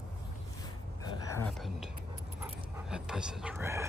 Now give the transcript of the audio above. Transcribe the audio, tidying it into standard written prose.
that happened at this address.